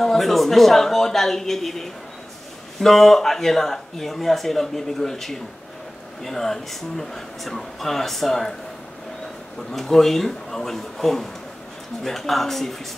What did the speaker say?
What's so special about that lady there? No, you know, hear mi a seh, no, baby girl Chin. You know, listen, you know. Mi seh mi pass her. But mi go in and when mi come in, mi ask if it's